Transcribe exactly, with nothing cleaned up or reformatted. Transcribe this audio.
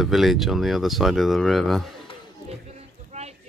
The village on the other side of the river.